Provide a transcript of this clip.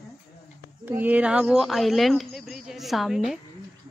तो ये रहा वो आइलैंड सामने।